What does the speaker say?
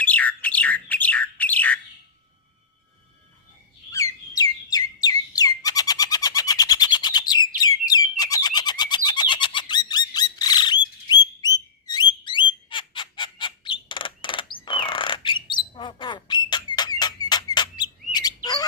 (no speech)